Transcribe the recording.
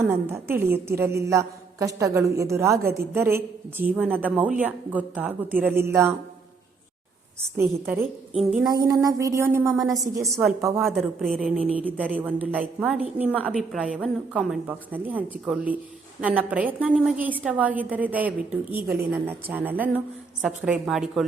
ಆನಂದ ತಿಳಿಯುತ್ತಿರಲಿಲ್ಲ. ಕಷ್ಟಗಳು ಎದುರಾಗದಿದ್ದರೆ ಜೀವನದ ಮೌಲ್ಯ ಗೊತ್ತಾಗುತ್ತಿರಲಿಲ್ಲ. ಸ್ನೇಹಿತರೆ, ಇಂದಿನ ಈ ನನ್ನ ವಿಡಿಯೋ ನಿಮ್ಮ ಮನಸ್ಸಿಗೆ ಸ್ವಲ್ಪವಾದರೂ ಪ್ರೇರಣೆ ನೀಡಿದ್ದರೆ ಒಂದು ಲೈಕ್ ಮಾಡಿ, ನಿಮ್ಮ ಅಭಿಪ್ರಾಯವನ್ನು ಕಾಮೆಂಟ್ ಬಾಕ್ಸ್ನಲ್ಲಿ ಹಂಚಿಕೊಳ್ಳಿ. ನನ್ನ ಪ್ರಯತ್ನ ನಿಮಗೆ ಇಷ್ಟವಾಗಿದ್ದರೆ ದಯವಿಟ್ಟು ಈಗಲೇ ನನ್ನ ಚಾನಲನ್ನು ಸಬ್ಸ್ಕ್ರೈಬ್ ಮಾಡಿಕೊಳ್ಳಿ.